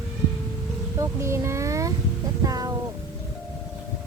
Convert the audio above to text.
โชคดีนะเจ้าเต่า